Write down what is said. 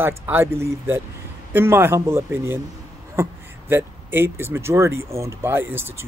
Fact, I believe that, in my humble opinion, that APE is majority owned by institutions.